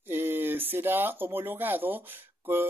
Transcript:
será homologado.